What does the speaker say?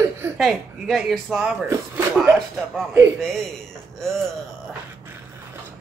Hey, you got your slobber splashed up on my face. Ugh.